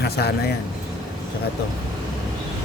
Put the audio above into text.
Hasana yan. Tsaka to.